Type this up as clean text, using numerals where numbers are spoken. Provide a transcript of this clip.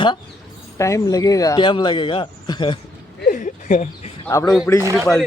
Time લગેગા. Time લાગેગા. આપણે ઉપડી ગયેલી પાલટી.